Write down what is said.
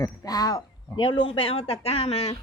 เจ้า เดี๋ยวลุงไปเอาตะกร้ามา